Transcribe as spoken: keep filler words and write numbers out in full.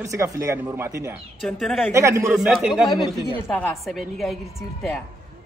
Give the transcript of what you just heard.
bɛ se ka fili e ka numéro ma, a tɛ nin ya? Cɛ, n tɛ ne ka E ka numéro, mais e ka O tuma e bɛ bic de numéro tɛ nin ya? Ta k'a sɛbɛn n'i ka écriture tɛ yan.